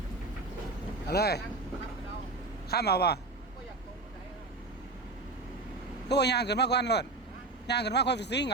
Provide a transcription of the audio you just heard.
เอาเลย ข้ามเอาบ่ คือว่าย่างขึ้นมาก่อนรถ ย่างขึ้นมาค่อยไปซิง